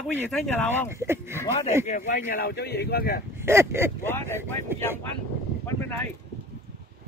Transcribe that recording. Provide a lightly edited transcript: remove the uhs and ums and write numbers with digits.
Quý vị thấy nhà lầu không? Quá đẹp kìa, quay nhà lầu cho quý vị coi kìa. Quá đẹp, quay một vòng quanh, quanh bên này.